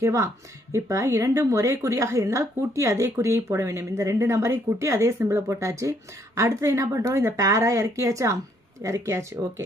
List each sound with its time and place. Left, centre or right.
0.0 s a woman's voice: right